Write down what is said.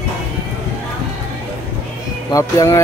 Mapia nga.